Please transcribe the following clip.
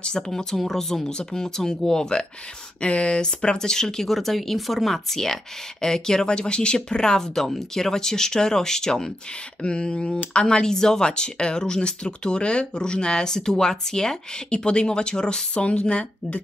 Za pomocą rozumu, za pomocą głowy, sprawdzać wszelkiego rodzaju informacje, kierować właśnie się prawdą, kierować się szczerością, analizować różne struktury, różne sytuacje i podejmować rozsądne decyzje.